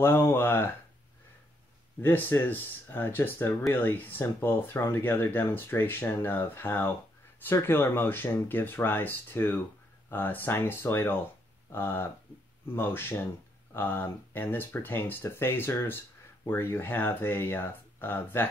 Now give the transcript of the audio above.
Hello, this is just a really simple thrown together demonstration of how circular motion gives rise to sinusoidal motion, and this pertains to phasors where you have a